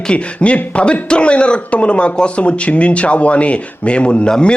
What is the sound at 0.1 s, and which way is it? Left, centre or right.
A man's voice, left.